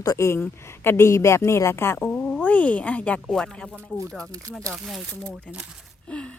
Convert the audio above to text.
ตัวเองก็ดีแบบนี้แหละค่ะ โอ้ยอะอยากอวดค่ะว่าปูดอกนี้ขึ้นมาดอกใหญ่กว่าหมู่เถอะนะ